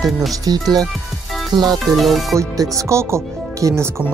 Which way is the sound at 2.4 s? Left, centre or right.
Right.